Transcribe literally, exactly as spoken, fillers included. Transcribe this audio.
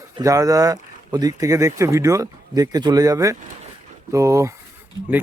যারা যারা ওদিক থেকে দেখছো ভিডিও, দেখতে চলে যাবে। তো।